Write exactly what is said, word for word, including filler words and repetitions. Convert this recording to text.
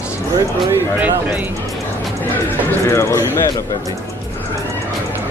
Πρωί πρωί. Πρωί πρωί. Σκληραγωγημένο παιδί.